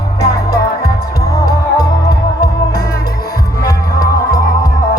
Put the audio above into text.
พระวรชนแม่ทอ